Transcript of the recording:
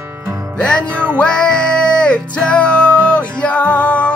Then you're way too young.